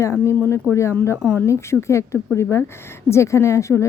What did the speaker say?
আমি মনে করি আমরা অনেক সুখী একটা পরিবার, যেখানে আসলে।